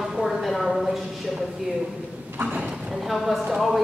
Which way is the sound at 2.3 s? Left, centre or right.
Right.